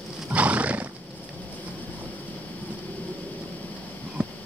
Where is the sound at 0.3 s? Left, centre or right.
Right.